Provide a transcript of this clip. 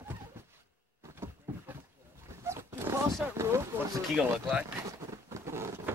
Just toss that rope over. What's the keel look like?